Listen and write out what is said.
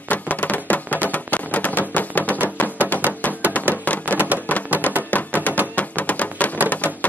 (no speech)